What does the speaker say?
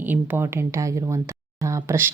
Important ಆಗಿರುವಂತಹ ಪ್ರಶ್ನೆ.